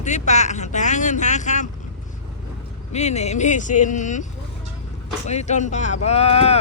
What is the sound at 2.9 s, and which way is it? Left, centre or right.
Speech, left.